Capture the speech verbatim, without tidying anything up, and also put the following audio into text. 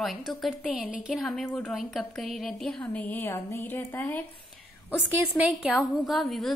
Drawing तो करते हैं लेकिन हमें वो ड्राइंग कब करी रहती है हमें ये याद नहीं रहता है। उस केस में क्या होगा, we will.